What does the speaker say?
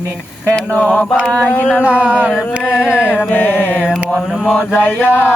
কেন বাইনার প্রেমে মন মজাইয়া।